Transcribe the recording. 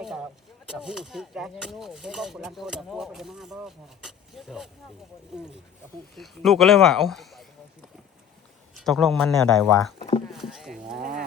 ก็ฮู้สึกได้ บ่คนละคนละผัวบ่ได้มาบ่ค่ะ ก็ฮู้สึก ลูกก็เลยว่า โอ้ ตกลงมันแนวใดวะ จั่งว่า